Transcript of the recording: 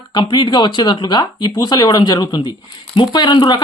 Complete గా వచ్చేటట్లుగా ఈ పూసలు ఇవ్వడం జరుగుతుంది. 32 రకాల.